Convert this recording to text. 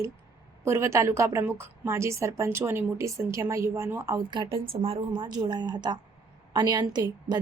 પૂર્વ તાલુકા પ્રમુખ, માજી સરપંચો અને મોટી સંખ્યામાં યુવાનો આ ઉદ્ઘાટન સમારોહમાં જોડાયા હતા અને અંતે.